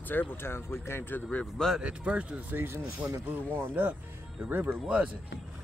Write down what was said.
Several times we came to the river, but at the first of the season, the swimming pool warmed up. The river wasn't.